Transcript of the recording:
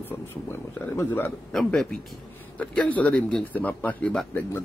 Fanm sou mwen, monchè. Ale, mwen di pa, m pè piki. Tout gangster tande m gangster, m ap mache bat nèg nan.